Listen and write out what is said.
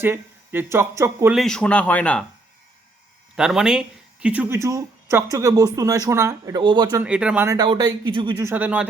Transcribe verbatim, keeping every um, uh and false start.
যে চকচক করলেই সোনা হয় না, তার মানে কিছু কিছু চকচকে বস্তু নয় সোনা, এটা ও বচন, এটার মানেটা ওটাই, কিছু কিছুর সাথে নয়।